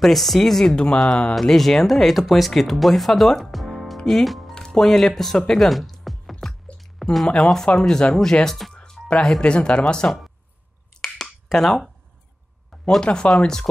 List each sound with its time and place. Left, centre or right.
0.0 s speech: centre
7.0 s a sound: centre
7.2 s speech: centre
9.0 s music: centre
9.4 s speech: centre
10.0 s speech: centre
11.0 s a sound: centre
13.0 s speech: centre